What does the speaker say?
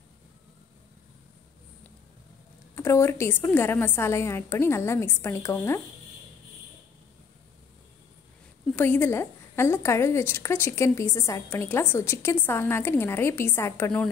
அப்புறம் 1 டீஸ்பூன் கரம் மசாலாயும் ஆட் பண்ணி நல்லா மிக்ஸ் பண்ணிக்கோங்க. இப்போ இதில் நல்லா கழுவி வச்சுருக்கிற chicken pieces add பண்ணிக்கலாம். ஸோ சிக்கன் சால்னாக்கு நீங்கள் நிறைய பீஸ் ஆட் பண்ணணும்னு.